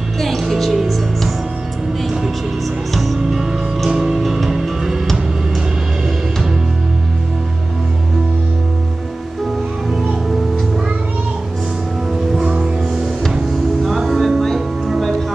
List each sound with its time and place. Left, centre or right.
0.4 s music: centre
2.9 s music: centre
12.4 s music: right
13.3 s music: centre